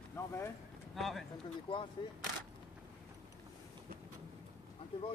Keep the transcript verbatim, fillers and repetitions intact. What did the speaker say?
nove? nove. Sempre di qua, sì. Anche voi.